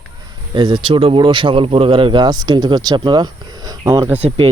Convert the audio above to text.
এই যে ছোট বড় সকল প্রকারের গাছ কিন্তু হচ্ছে আপনারা আমার কাছে পেয়ে।